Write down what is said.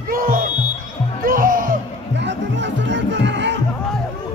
جول جول يا عبد الناصر، انزل على الأرض.